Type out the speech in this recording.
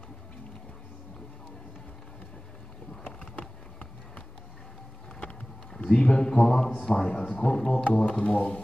7,2 als Grundnote heute Morgen.